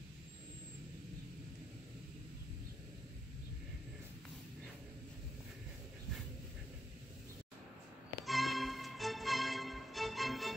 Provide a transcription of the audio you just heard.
(no speech)